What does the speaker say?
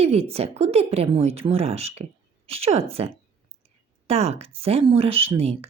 Дивіться, куди прямують мурашки? Що це? Так, це мурашник.